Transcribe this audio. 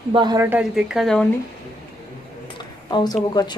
ବାହାରଟା ଆଜି ଦେଖାଯାଉନି, ଆଉ ସବୁ ଗଛ।